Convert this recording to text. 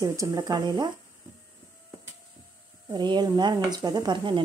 வச்சோம்ல காலையில் ஒரு 7 மணி நேரம் கழிச்சு பார்த்தா பாருங்கள்.